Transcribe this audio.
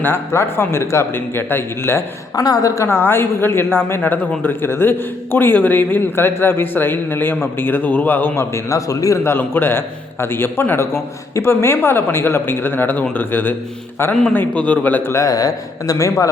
Platform இருக்கா அப்படின்னு கேட்டால் இல்லை. ஆனால் அதற்கான ஆய்வுகள் எல்லாமே நடந்து கொண்டிருக்கிறது. கூடிய விரைவில் கலெக்டர் ஆஃபீஸ் ரயில் நிலையம் அப்படிங்கிறது உருவாகும் அப்படின்லாம் சொல்லியிருந்தாலும் கூட அது எப்போ நடக்கும்? இப்போ மேம்பால பணிகள் அப்படிங்கிறது நடந்து கொண்டிருக்கிறது. அரண்மனை புதூர் விளக்கில் அந்த மேம்பால